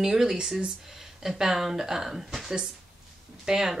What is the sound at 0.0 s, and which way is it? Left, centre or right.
Speech, centre.